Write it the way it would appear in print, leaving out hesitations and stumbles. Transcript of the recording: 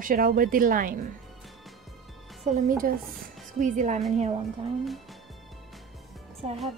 Wash it out with the lime. So let me just squeeze the lime in here one time. So I have